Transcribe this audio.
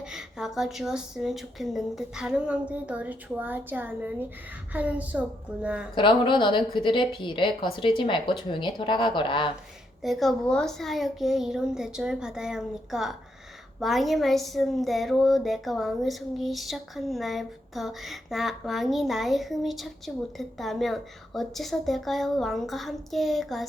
나가 주었으면 좋겠는데 다른 왕들이 너를 좋아하지 않으니 하는 수 없구나. 그러므로 너는 그들의 비위를 거스르지 말고 조용히 돌아가거라. 내가 무엇을 하였기에 이런 대접을 받아야 합니까? 왕의 말씀대로 내가 왕을 섬기기 시작한 날부터 왕이 나의 흠을 찾지 못했다면 어째서 내가 왕과 함께.